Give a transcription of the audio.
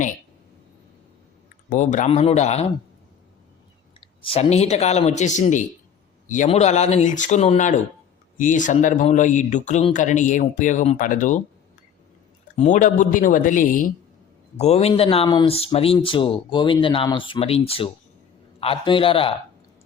ఓ బ్రాహ్మణుడా, సన్నిహిత కాలం వచ్చేసింది. యముడు అలానే నిల్చుకుని ఉన్నాడు. ఈ సందర్భంలో ఈ డుక్రుంకరణి ఏం ఉపయోగం పడదు. మూఢబుద్ధిని వదిలి గోవిందనామం స్మరించు, గోవిందనామం స్మరించు. ఆత్మీయులారా,